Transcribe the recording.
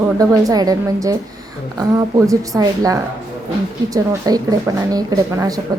Double sided म्हणजे opposite साईडला kitchen ओटा इकडे पण आणि इकडे पण अशा.